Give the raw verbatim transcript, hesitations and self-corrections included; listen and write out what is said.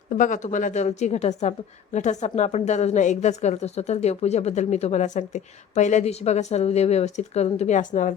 बघा, तुम्हाला दररोजची घटस्थाप घटस्थापना आपण दररोज ना एकदाच करत असतो, तर देवपूजेबद्दल मी तुम्हाला सांगते. पहिल्या दिवशी बघा, सर्व देव व्यवस्थित करून तुम्ही आसनावर.